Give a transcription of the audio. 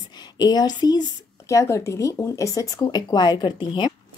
ARCs क्या करती थी, उन एसेट्स को एक्वायर करती हैं।